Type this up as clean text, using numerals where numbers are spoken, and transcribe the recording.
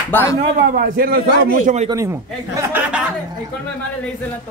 Va. Ay, no, va, cierra los ojos, mucho mariconismo. El colmo de males le dice la